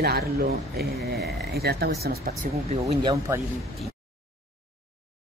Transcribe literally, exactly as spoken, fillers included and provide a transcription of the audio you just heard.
Tutelarlo, eh, in realtà questo è uno spazio pubblico, quindi è un po' di tutti.